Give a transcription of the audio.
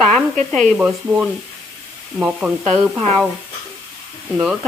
8 cái tablespoon, 1/4 pound, nửa.